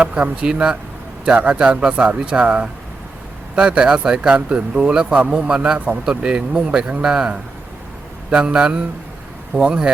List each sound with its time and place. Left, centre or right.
0.0 s a man's voice: right